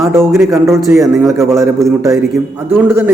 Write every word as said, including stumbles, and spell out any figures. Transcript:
ആ ഡോഗിനെ കൺട്രോൾ ചെയ്യാൻ നിങ്ങൾക്ക് വളരെ ബുദ്ധിമുട്ടായിരിക്കും. അതുകൊണ്ട് തന്നെ.